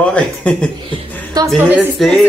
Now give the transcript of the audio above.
Torce pra ver se expulsa.